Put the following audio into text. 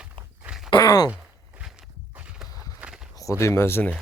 Xwedê mezin e.